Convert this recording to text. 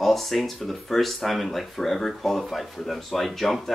AllSaints for the first time in like forever qualified for them. So I jumped